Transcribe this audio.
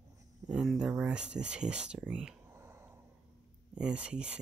And the rest is history, as he said.